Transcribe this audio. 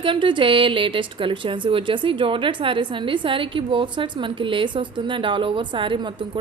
Welcome to JA latest collections. వచ్చేసి georgette saris అండి. శారీకి బోత్ సైడ్స్ మనకి లేస్ వస్తుంది and all over sari మొత్తం కూడా.